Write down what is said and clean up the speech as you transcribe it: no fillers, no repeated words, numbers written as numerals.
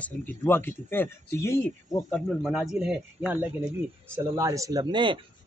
की दुआ की तुफ़ैल। तो यही वो क़र्नुल मनाजिल है। यहाँ अल्लाह के नबी सल्लल्लाहु अलैहि वसल्लम ने।